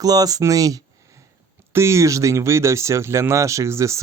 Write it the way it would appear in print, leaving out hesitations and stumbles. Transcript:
Класний тиждень видався для наших ЗСУ.